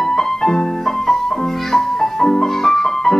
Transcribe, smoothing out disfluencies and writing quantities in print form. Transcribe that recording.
(no speech)